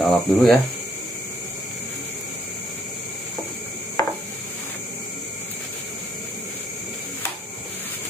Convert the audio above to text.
Alap dulu ya.